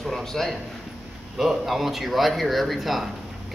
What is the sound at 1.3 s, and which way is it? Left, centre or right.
A man's voice, centre.